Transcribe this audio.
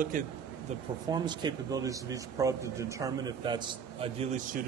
Look at the performance capabilities of each probe to determine if that's ideally suited.